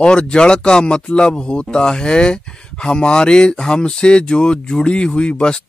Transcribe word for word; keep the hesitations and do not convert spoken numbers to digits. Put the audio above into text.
और जड़ का मतलब होता है हमारे हमसे जो जुड़ी हुई वस्तु।